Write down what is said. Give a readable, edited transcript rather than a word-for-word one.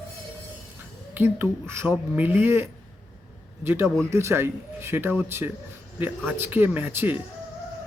কিন্তু সব মিলিয়ে যেটা বলতে চাই সেটা হচ্ছে যে আজকে ম্যাচে।